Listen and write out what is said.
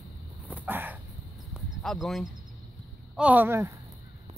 Outgoing. Oh man.